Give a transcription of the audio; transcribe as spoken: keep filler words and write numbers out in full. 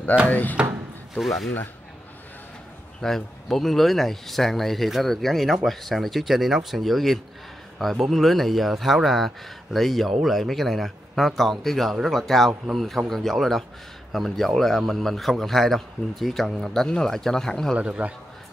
Đây tủ lạnh nè. Đây bốn miếng lưới này, sàn này thì nó được gắn inox rồi, sàn này trước trên inox, sàn giữa ghim. Rồi bốn miếng lưới này giờ tháo ra để dỗ lại mấy cái này nè, nó còn cái gờ rất là cao nên mình không cần dỗ lại đâu. Rồi mình dỗ lại, mình mình không cần thay đâu, mình chỉ cần đánh nó lại cho nó thẳng thôi là được rồi.